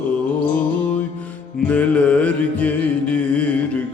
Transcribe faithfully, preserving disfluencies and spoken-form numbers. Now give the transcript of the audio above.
Neler gelir.